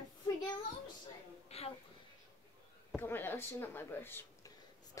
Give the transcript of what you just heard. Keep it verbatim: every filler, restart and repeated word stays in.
Freaking lotion. Ow. Got my lotion on my brush.